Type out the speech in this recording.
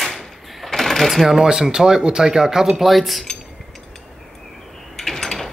That's now nice and tight. We'll take our cover plates.